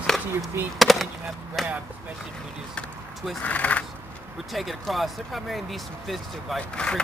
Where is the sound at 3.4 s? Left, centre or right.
Centre.